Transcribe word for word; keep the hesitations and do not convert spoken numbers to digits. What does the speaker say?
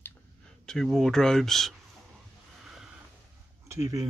Two wardrobes, T V.